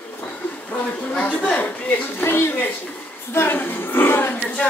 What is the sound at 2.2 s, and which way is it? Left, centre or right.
A woman's voice, left.